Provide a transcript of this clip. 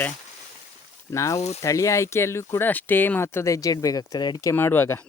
ನಾವು ತಳಿ ಆಯ್ಕೆಯಲ್ಲೂ ಕೂಡ ಅಷ್ಟೇ ಮಹತ್ವದ ಹೆಜ್ಜೆ ಇಡಬೇಕಾಗ್ತದೆ ಅಡಿಕೆ ಮಾಡುವಾಗ.